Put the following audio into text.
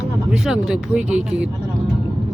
우리 신랑도 보이게 이렇게.